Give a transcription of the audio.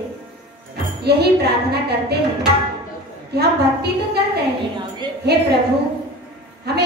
यही प्रार्थना करते हैं कि हम भक्ति तो कर रहे हैं, हे प्रभु। हमें।